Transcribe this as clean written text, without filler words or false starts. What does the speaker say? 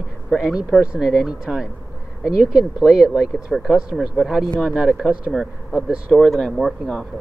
For any person at any time. And you can play it like it's for customers, but how do you know I'm not a customer of the store that I'm working off of?